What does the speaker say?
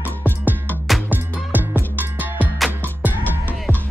Good.